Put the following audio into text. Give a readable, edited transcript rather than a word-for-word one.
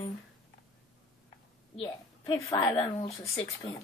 Yeah, pay 5 emeralds for 6 pants.